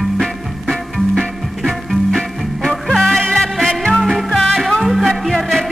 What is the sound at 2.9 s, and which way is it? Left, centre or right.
Music, centre.